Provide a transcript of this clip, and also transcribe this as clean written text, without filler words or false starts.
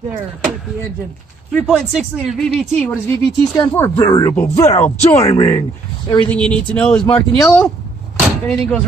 There, click the engine. 3.6 liter VVT. What does VVT stand for? Variable valve timing. Everything you need to know is marked in yellow. If anything goes